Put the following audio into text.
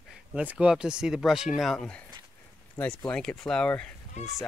Let's go up to see the Brushy Mountain. Nice blanket flower.